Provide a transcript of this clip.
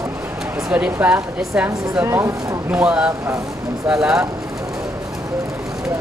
Parce qu'au départ, le dessin, c'est seulement noir. Comme ça, là.